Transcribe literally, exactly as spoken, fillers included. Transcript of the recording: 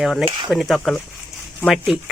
ఉన్నాయి కొన్ని తొక్కలు మట్టి.